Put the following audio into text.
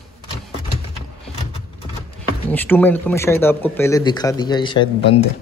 Instrument तो मैं शायद आपको पहले दिखा दिया, ये शायद बंद है।